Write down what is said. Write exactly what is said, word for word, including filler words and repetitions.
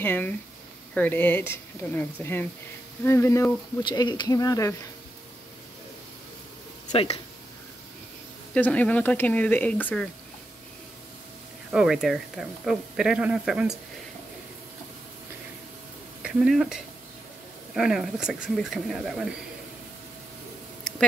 Him, heard it. I don't know if it's a him. I don't even know which egg it came out of. It's like, doesn't even look like any of the eggs are. Oh, right there. That one. Oh, but I don't know if that one's coming out. Oh no, it looks like somebody's coming out of that one. But